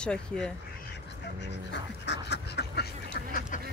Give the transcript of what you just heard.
شاکیه.